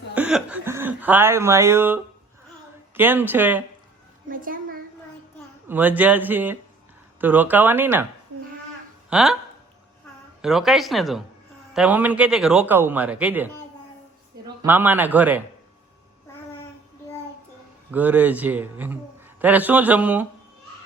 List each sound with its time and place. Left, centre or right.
0.1 s speech: centre
4.3 s a child's voice: right
5.6 s speech: centre
9.0 s speech: centre
10.4 s speech: centre
14.6 s speech: centre
17.9 s speech: centre